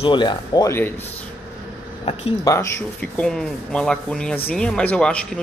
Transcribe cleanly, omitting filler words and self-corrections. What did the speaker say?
Olhar, olha isso. Aqui embaixo ficou uma lacuninhazinha, mas eu acho que no